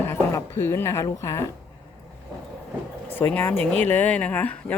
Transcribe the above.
สำหรับพื้นนะคะ ลูกค้า สวยงามอย่างนี้เลยนะคะ